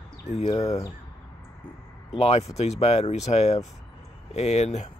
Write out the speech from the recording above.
The life that these batteries have. And